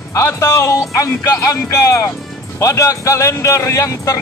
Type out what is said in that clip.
Atau angka-angka pada kalender yang.